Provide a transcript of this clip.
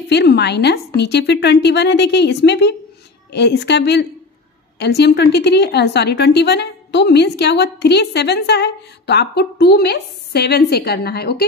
फिर माइनस नीचे फिर 21 है, देखिए इसमें भी इसका भी एलसीएम 23 सॉरी 21 है, तो मीन्स क्या हुआ 3 7 सा है, तो आपको 2 में 7 से करना है। ओके।